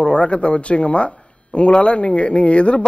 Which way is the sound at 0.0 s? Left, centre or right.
Left.